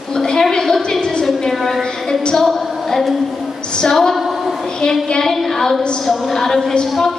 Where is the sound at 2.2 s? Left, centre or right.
Centre.